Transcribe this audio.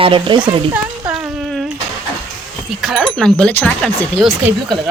Carrot rice ready. ಈ colour ನಂಗೆ ಬಲೆ ಚೆನ್ನಾಗಿ ಕಾಣಿಸ್ತೈತೆ. ಅಯ್ಯೋ, sky blue colour.